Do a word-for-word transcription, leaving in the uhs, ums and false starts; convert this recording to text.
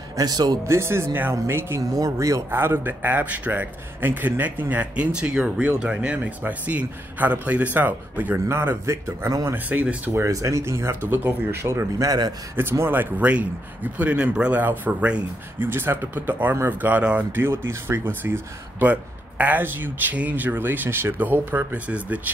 And so this is now making more real out of the abstract and connecting that into your real dynamics by seeing how to play this out. But you're not a victim. I don't want to say this to where it's anything you have to look over your shoulder and be mad at. It's more like rain. You put an umbrella out for rain. You just have to put the armor of God on, deal with these frequencies. But as you change your relationship, the whole purpose is the